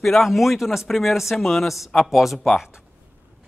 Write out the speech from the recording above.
Transpirar muito nas primeiras semanas após o parto.